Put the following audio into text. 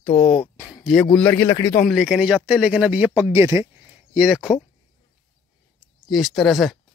तो ये गुल्लर की लकड़ी तो हम लेके नहीं जाते, लेकिन अब ये पक गए थे, ये देखो ये इस तरह से।